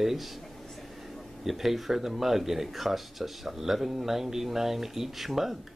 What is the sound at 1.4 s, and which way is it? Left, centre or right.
Speech, centre.